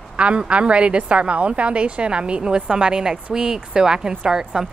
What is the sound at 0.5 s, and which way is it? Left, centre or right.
A woman's voice, right.